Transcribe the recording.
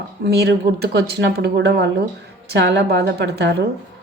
మీరు గుర్తుకొచ్చినప్పుడు కూడా వాళ్ళు చాలా బాధపడతారు.